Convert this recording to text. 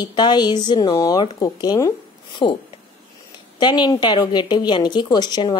Geeta is not cooking food. Then interrogative यानी कि question.